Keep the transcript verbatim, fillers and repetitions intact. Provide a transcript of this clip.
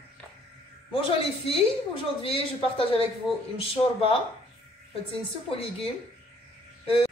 Bonjour les filles, aujourd'hui je partage avec vous une chorba, c'est une soupe aux légumes.